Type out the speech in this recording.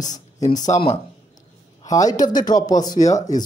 In summer. Height of the troposphere is